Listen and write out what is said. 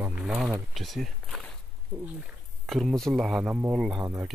Lahana bütçesi. Kırmızı lahana, mor lahana.